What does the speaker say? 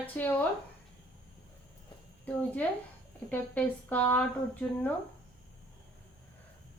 আছে ওর। তো ওই যে এটা একটা স্কার্ট ওর জন্য।